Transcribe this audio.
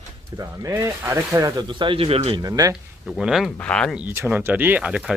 그 다음에 아레카야자도 사이즈별로 있는데 요거는 12,000원짜리 아레카야.